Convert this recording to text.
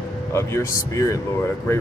of your spirit, Lord, a great